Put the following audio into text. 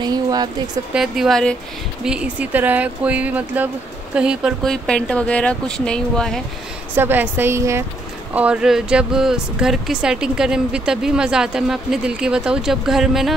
नहीं हुआ। आप देख सकते हैं दीवारें भी इसी तरह है, कोई भी मतलब कहीं पर कोई पेंट वगैरह कुछ नहीं हुआ है, सब ऐसा ही है। और जब घर की सेटिंग करने में भी तभी मज़ा आता है, मैं अपने दिल की बताऊँ, जब घर में ना।